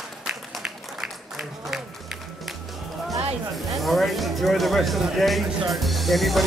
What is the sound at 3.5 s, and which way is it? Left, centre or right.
Speech, centre.